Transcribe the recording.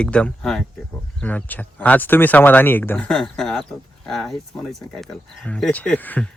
एकदम. हा, एकटे हो. अच्छा, आज तुम्ही समाधानी एकदम? आता आहेच म्हणायचं काय त्याला.